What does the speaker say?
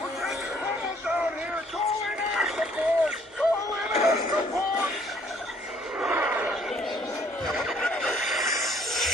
We're getting pummeled down here! Call in air support! Call in air support!